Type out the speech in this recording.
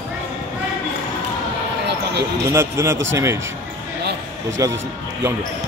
They're not the same age. No. Those guys are younger.